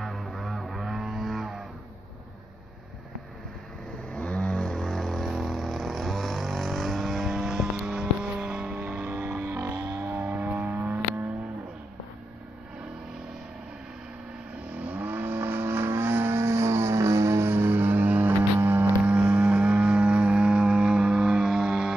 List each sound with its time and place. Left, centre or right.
0.0 s music: centre
4.1 s vehicle: centre; by 9.6 s right
9.6 s vehicle: right
9.9 s vehicle: right
14.8 s vehicle: right
18.6 s a sound: right
19.0 s vehicle: right